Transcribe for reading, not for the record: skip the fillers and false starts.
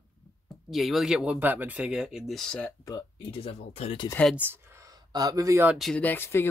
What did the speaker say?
Yeah, you only get one Batman figure in this set, but he does have alternative heads. Moving on to the next figure.